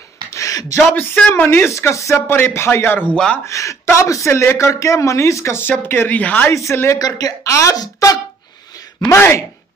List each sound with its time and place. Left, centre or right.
0.3 s a sound: left
0.9 s speech: centre
1.7 s speech: left
3.4 s speech: left; by 6.5 s centre
6.5 s speech: left
7.0 s speech: left
9.1 s speech: left